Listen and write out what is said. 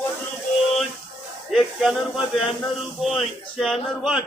रुपये, 91 रुपये, 92 रुपये, 96 रुपये.